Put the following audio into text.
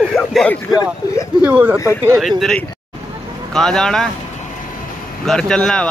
बच गया, ये हो जाता है। इधर ही। कहाँ जाना है? घर चलना है।